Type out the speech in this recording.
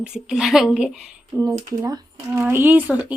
ಸಿಕ್ಕಿಲ್ಲ ನನಗೆ, ಇನ್ನೂ ಇಕ್ಕಿಲ್ಲ. ಈ.